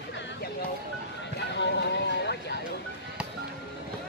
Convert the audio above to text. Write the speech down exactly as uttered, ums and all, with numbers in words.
Quá trời luôn.